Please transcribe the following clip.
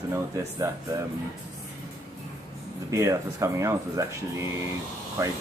To notice that the beer that was coming out was actually quite